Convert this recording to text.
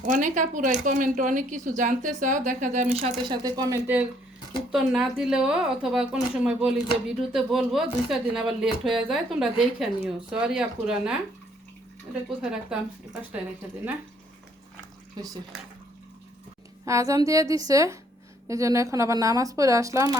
অনেক আপুরাই কমেন্টে অনেক কিছু জানতে চাও, দেখা যায় আমি সাথে সাথে কমেন্টের উত্তর না দিলেও অথবা কোনো সময় বলি যে ভিডিওতে বলবো, 2-4 দিন আবার লেট হয়ে যায়, তোমরা দেখে নিও। সরি আপুরা না, এটা কোথায় রাখতাম, এই পাশটায় রেখে দিই না, হয়েছে। আজান দিয়ে দিছে, এই জন্য এখন আবার নামাজ পড়ে আসলাম।